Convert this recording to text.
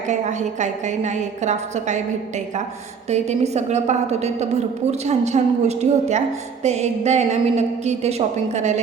काय आहे, काय काय नाही, क्राफ्टचं काय भेटतं आहे का. तर इथे मी सगळं पाहत होते, तर भरपूर छान छान गोष्टी होत्या. तर एकदा आहे ना मी नक्की इथे शॉपिंग करायला.